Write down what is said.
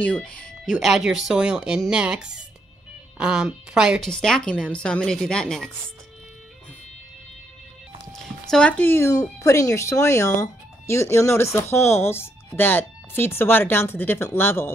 You add your soil in next prior to stacking them. So I'm going to do that next. So after you put in your soil, you'll notice the holes that feeds the water down to the different levels.